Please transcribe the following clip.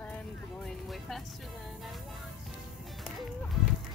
I'm going way faster than I want.